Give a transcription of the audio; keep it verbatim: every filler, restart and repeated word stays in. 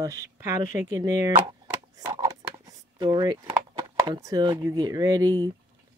Powder shake in there. Store it until you get ready.